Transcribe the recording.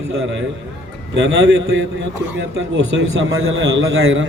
आमदार आहे, त्यांना देता येत नाही. तुम्ही आता गोसावी समाजाला ह्याला गायरान.